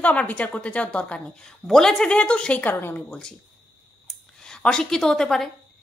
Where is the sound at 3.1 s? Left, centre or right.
Centre.